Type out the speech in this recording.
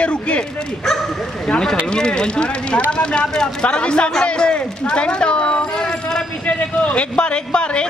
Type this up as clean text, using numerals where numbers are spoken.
रुकिए। सारा जी सामने, सेंटर। सारा पीछे देखो। एक बार, एक बार, एक।